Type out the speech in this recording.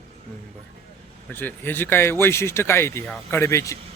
बरं, म्हणजे ह्याची काय वैशिष्ट्य काय आहे ती ह्या कडब्याची?